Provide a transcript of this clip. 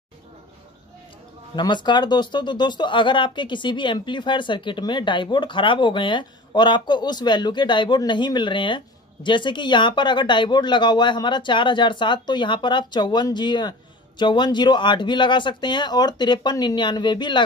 नमस्कार दोस्तों, तो दोस्तों अगर आपके किसी भी एम्पलीफायर सर्किट में डायबोर्ड खराब हो गए हैं और आपको उस वैल्यू के डायबोर्ड नहीं मिल रहे हैं, जैसे कि यहाँ पर अगर डायबोर्ड लगा हुआ है हमारा 4007, तो यहाँ पर आप 5408 भी लगा सकते हैं और 5399 भी लगा।